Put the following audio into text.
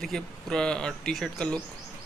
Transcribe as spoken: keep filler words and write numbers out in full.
देखिए पूरा T shirt का लुक।